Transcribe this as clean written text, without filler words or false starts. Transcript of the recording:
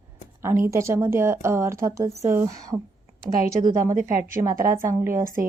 आणि त्याच्यामध्ये अर्थातच गाईच्या दुधामध्ये फॅटची मात्रा चांगली असेल.